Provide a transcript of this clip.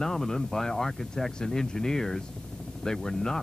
Phenomenon by architects and engineers. They were not.